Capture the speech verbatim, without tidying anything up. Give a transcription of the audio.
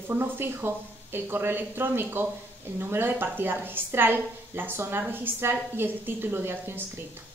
Teléfono fijo, el correo electrónico, el número de partida registral, la zona registral y el título de acto inscrito.